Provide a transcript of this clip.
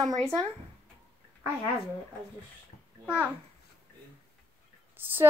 Some reason. I have it. I just... Oh. So.